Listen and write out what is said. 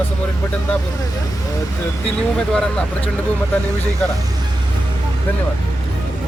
समोरील बटन दाबून तिन्ही उमेदवारांना प्रचंड बहुमताने विजयी करा. धन्यवाद.